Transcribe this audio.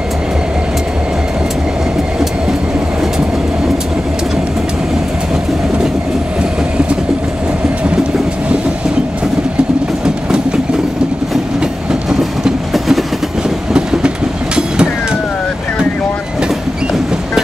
281.